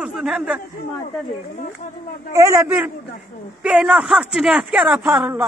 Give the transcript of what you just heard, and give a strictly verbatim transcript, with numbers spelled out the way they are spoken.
Həm də elə bir beynəlxalq cinayətkar aparırlar.